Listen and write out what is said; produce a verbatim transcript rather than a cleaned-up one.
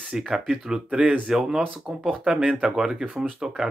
Esse capítulo treze é o nosso comportamento, agora que fomos tocados.